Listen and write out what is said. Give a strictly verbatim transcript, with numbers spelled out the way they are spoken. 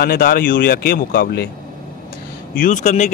दानेदार यूरिया के मुकाबले। यूज़ करने के।